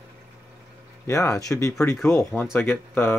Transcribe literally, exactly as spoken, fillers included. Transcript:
Yeah, it should be pretty cool once I get the